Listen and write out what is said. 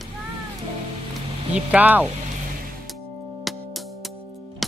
29.